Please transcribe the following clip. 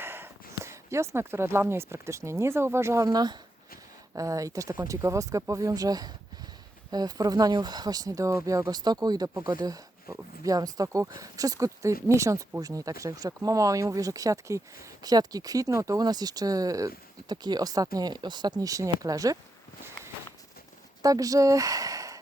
Wiosna, która dla mnie jest praktycznie niezauważalna. I też taką ciekawostkę powiem, że w porównaniu właśnie do Białegostoku i do pogody w Białymstoku, wszystko tutaj miesiąc później, także już jak mama mi mówi, że kwiatki kwitną, to u nas jeszcze taki ostatni śnieg leży. Także.